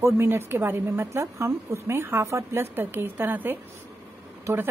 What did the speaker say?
और मिनट्स के बारे में, मतलब हम उसमें half hour plus करके इस तरह से थोड़ा सा।